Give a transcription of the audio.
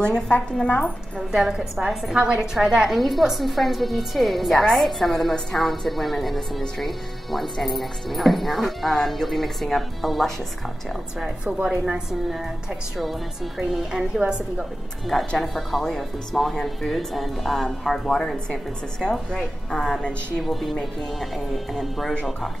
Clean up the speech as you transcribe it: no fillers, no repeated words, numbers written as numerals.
Effect in the mouth. A little delicate spice. I can't wait to try that. And you've got some friends with you too, is that right? Some of the most talented women in this industry. One standing next to me right now. You'll be mixing up a luscious cocktail. That's right. Full body, nice and textural, nice and creamy. And who else have you got with you? I've got Jennifer Colliau from Small Hand Foods and Hard Water in San Francisco. Great. And she will be making an ambrosial cocktail.